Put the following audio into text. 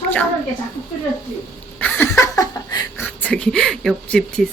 짠. 자꾸 끓였지. 갑자기 옆집 디스.